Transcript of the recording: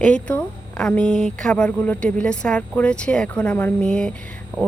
এই তো আমি খাবারগুলো টেবিলে সার্ভ করেছি। এখন আমার মেয়ে।